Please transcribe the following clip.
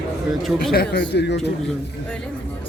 Evet, çok güzel. Çok güzel. Öyle mi?